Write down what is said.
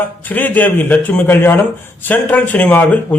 ஸ்ரீதேவி லட்சுமி கல்யாணம் சென்ட்ரல் சினிமாவில்.